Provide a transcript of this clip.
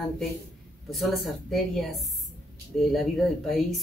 Pues son las arterias de la vida del país.